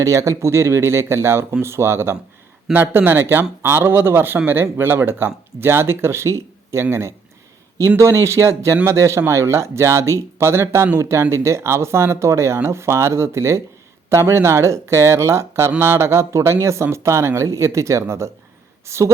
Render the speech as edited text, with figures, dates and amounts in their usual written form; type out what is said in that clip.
മീഡിയാക്കൽ പുതിയൊരു വീഡിയോയിലേക്ക് എല്ലാവർക്കും സ്വാഗതം. നട്ട് നനയ്ക്കാം, 60 വർഷം വരെ വിളവെടുക്കാം. ജാതി കൃഷി എങ്ങനെ? ഇന്തോനേഷ്യ ജന്മദേശമായുള്ള ജാതി 18-ാം നൂറ്റാണ്ടിന്റെ അവസാനത്തോടെയാണ് ഭാരതത്തിലെ തമിഴ്നാട്, കേരള, കർണാടക തുടങ്ങിയ സംസ്ഥാനങ്ങളിൽ എത്തിച്ചേർന്നത്.